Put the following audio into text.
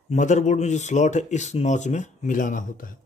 Motherboard में जो slot है इस नॉच में मिलाना होता है।